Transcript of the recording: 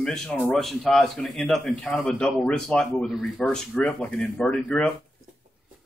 Submission on a Russian tie, it's going to end up in kind of a double wrist lock, but with a reverse grip, like an inverted grip.